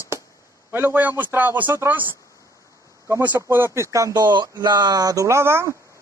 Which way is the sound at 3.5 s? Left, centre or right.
Right.